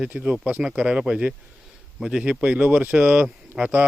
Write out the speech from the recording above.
ह्याची जोपासना करायला पाहिजे. म्हणजे हे पहिलं वर्ष आता.